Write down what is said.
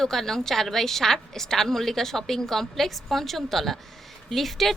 দোকান নং 4/60, star Mallika shopping complex, পঞ্চমতলা, লিফটের।